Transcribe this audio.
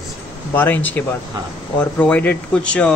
12 inch के बाद। हाँ। और प्रोवाइडेड कुछ।